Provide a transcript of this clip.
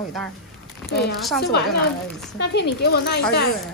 鱼蛋。对呀，上次我就拿了一次。那天你给我那一袋。